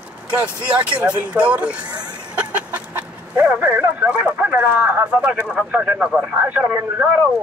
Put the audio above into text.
كيف في اكل في الدورة؟ أيوه في نفس أقول لك كلنا 14 من 15 نفر، 10 من الوزارة.